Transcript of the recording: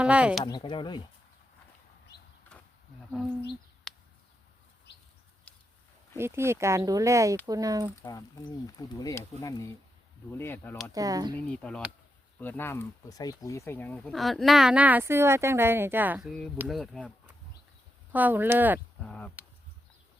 ไร่ สั้นๆให้เขาเจ้าเลย นี่นะครับ วิธีการดูแลอีกผู้หนึ่ง ครับมันมีผู้ดูแลผู้นั่นนี่ดูแลตลอด จ้ะ เพิ่นอยู่ในนี่ตลอด เปิดน้ำเปิดใส่ปุ๋ยใส่หยังเพิ่น เอาหน้าซื้อว่าจังใดนี่จ้ะ ซื้อบุญเลิศครับ พ่อบุญเลิศ ครับ